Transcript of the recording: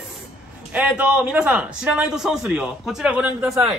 皆さん知らないと損するよ。こちらご覧ください。